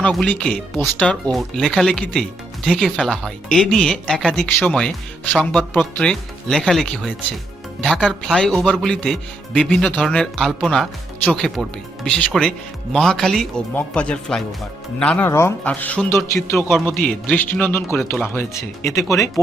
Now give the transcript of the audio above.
আলপনাগুলিকে poster ও লেখালেখিতে ঢেকে ফেলা হয়। এ নিয়ে একাধিক সময়ে সংবাদপত্রে লেখালেখি হয়েছে। ঢাকার ফ্লাইওভারগুলিতে বিভিন্ন ধরনের আলপনা চোখে পড়বে, বিশেষ করে মহাখালী ও মগবাজার ফ্লাইওভার নানা রং আর সুন্দর চিত্রকর্ম দিয়ে দৃষ্টিনন্দন করে তোলা হয়েছে। এতে করে।